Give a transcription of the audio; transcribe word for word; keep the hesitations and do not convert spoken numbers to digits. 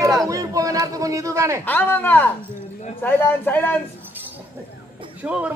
உயிர் போக நேரத்துக்கு கொஞ்சம் இதுதானே. ஆமாங்க. Silence silence. Sivaperuman.